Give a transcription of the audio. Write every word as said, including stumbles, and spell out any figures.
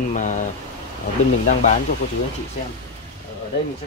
Mà bên mình đang bán cho cô chú anh chị xem. Ở đây mình sẽ.